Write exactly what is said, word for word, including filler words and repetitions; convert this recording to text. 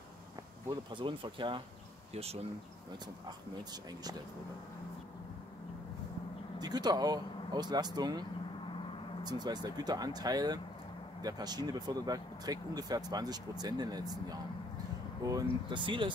Obwohl der Personenverkehr hier schon neunzehnhundertachtundneunzig eingestellt wurde. Die Güterauslastung beziehungsweise der Güteranteil, der per Schiene befördert wird, beträgt ungefähr zwanzig Prozent in den letzten Jahren. Und das Ziel ist,